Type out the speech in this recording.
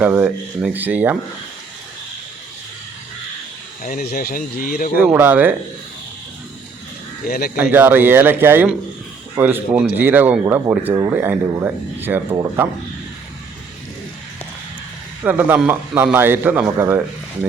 അത് മിക്സ് ചെയ്യാം. അതിനുശേഷം ജീരകവും ഇതുകൂടാതെ ഏലക്കായും 5-6 ഏലക്കായും ഒരു സ്പൂൺ ജീരകവും കൂടെ പൊടിച്ചതുകൂടി അതിന്റെ കൂടെ ചേർത്ത് കൊടുക്കാം. എന്നിട്ട് നന്നായിട്ട് നമുക്കത്.